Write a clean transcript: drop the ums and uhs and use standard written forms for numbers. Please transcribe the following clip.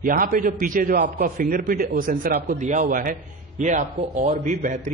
यहाँ पे जो पीछे जो आपका फिंगरप्रिंट वो सेंसर आपको दिया हुआ है, ये आपको और भी बेहतरीन।